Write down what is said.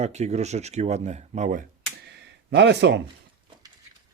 Takie groszeczki ładne, małe. No ale są.